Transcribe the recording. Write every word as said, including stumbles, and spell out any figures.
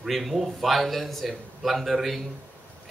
Remove violence and plundering.